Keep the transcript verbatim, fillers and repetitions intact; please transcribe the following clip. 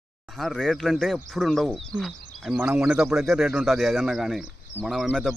ఆహా, రేట్లు అంటే ఎప్పుడు ఉండవు. అవి మనం కొనేటప్పుడు అయితే రేటు ఉంటుంది ఏదన్నా కానీ, మనం అమ్మేటప్పుడు.